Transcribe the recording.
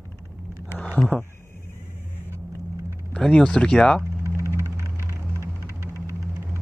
何をする気だ？